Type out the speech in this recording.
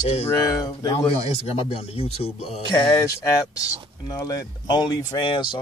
Instagram. I don't be on Instagram. I be on the YouTube. Cash apps and all that. OnlyFans.